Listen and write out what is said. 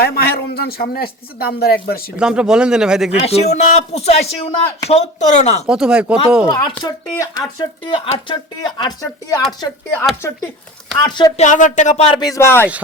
ভাই, মাহের রমজান সামনে আসতেছে, দাম দর একবার সীমিত। দামটা বলেন দেন ভাই, দেখি একটু। 80ও না, 85ও না, 70ও না। কত ভাই, কত? মাত্র 68, 68, 68, 68, 68, 68, 68,000 টাকা পার পিস ভাই।